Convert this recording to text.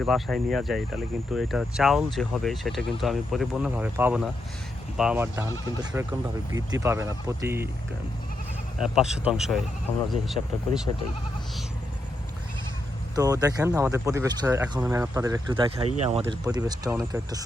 বাসায় নিয়ে যাই তাহলে কিন্তু এটা চাউল যে হবে সেটা কিন্তু আমি পরিপূর্ণভাবে পাবো না, বা আমার ধান কিন্তু সেরকমভাবে বৃদ্ধি পাবে না প্রতি 5 শতাংশে আমরা যে হিসাবটা করি সেটাই। তো দেখেন আমাদের পরিবেশটা এখন আমি আপনাদের একটু দেখাই। আমাদের পরিবেশটা অনেক একটা।